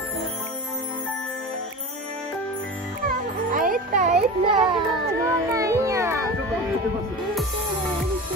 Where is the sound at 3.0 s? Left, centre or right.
Right.